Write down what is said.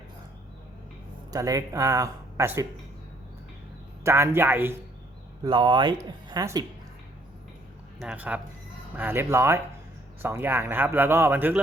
จานเล็ก80จานใหญ่150นะครับเรียบร้อย 2 อย่างนะครับ แล้วก็บันทึก